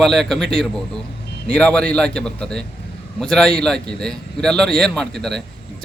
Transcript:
ದೇವಾಲಯ ಕಮಿಟಿ ಇರ್ಬೋದು, ನೀರಾವರಿ ಇಲಾಖೆ ಬರ್ತದೆ, ಮುಜರಾಯಿ ಇಲಾಖೆ ಇದೆ, ಇವರೆಲ್ಲರೂ ಏನು ಮಾಡ್ತಿದ್ದಾರೆ?